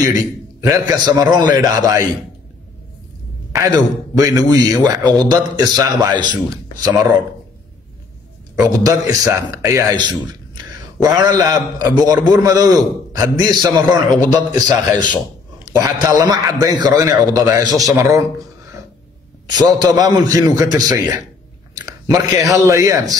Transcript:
Yidhi reerka Samaroon la yidhaahdaay cadow bay nagu yihiin, wax cuqdad Isaaq baa haysu yidhi. Samaroon cuqdad Isaaq ayaa haysu yidhi. Waxaan odhan lahaa Boqor Buur Madoobow, haddii Samaroon cuqdad Isaaq hayso, oo xataa lama caddayn karo inay cuqdad hayso Samaroon, sababtoo maamulkiinuu ka tirsan yahay, markay hadlayaan.